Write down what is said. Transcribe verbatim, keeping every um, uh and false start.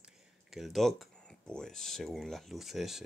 Que el dock, pues según las luces.